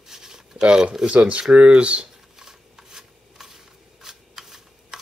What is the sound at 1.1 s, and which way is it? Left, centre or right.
Speech, right.